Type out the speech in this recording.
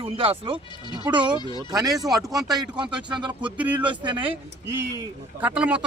ఉంది అసలు. ఇప్పుడు కనీసం అటు కొంత ఇటు కొంత వచ్చినందులో కొద్ది నీళ్లు వస్తేనే ఈ కట్టలు మొత్తం.